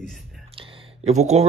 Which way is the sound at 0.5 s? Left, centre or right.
Centre.